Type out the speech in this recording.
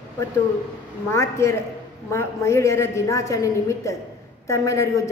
ಮತ್ತು ಮಾತೆಯರ ಮಹಿಳೆಯರ ದಿನಾಚರಣೆ ನಿಮಿತ್ತ ತಮ್ಮೆಲ್ಲರಿಗೂ.